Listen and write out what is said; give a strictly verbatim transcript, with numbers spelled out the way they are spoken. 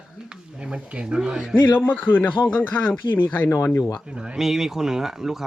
นี่มันเก่งน้อยๆ นี่แล้วเมื่อคืนในห้องข้างๆ พี่มีใครนอนอยู่อ่ะ ที่ไหน มีมีคนหนึ่งฮะลูกค้า